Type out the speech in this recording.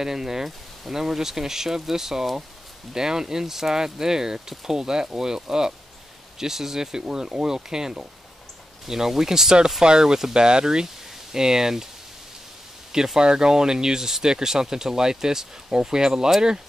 In there, and then we're just going to shove this all down inside there to pull that oil up, just as if it were an oil candle. You know, we can start a fire with a battery and get a fire going and use a stick or something to light this, or if we have a lighter,